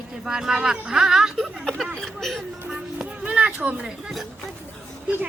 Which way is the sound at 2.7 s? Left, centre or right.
Centre.